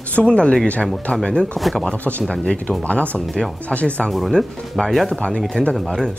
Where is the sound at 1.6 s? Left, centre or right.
Centre.